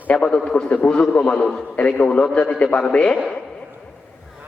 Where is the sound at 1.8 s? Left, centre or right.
Left.